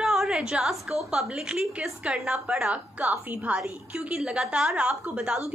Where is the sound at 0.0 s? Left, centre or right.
Centre.